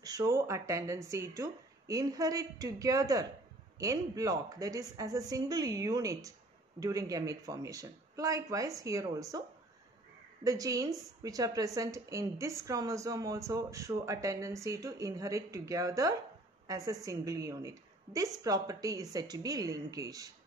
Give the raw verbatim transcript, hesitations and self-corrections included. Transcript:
show a tendency to inherit together in block, that is as a single unit during gamete formation. Likewise, here also, the genes which are present in this chromosome also show a tendency to inherit together as a single unit. This property is said to be linkage.